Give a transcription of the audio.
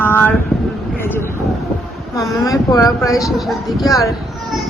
আর এই যে মাম্মামের পড়া প্রায় শেষের দিকে। আর